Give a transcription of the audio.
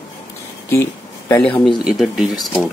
कि पहले हम इधर डिजिट्स काउंट।